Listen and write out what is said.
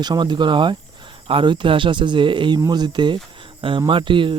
সমাধি করা হয়। আর ইতিহাস আছে যে এই মসজিদে মাটির।